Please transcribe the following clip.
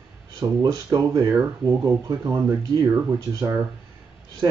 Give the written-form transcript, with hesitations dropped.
So let's go there. We'll go click on the gear, which is our